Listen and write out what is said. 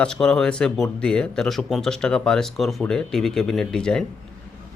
কাজ করা হয়েছে বোর্ড দিয়ে। 1350 টাকা পার স্কোয়ার ফুটে TV cabinet design.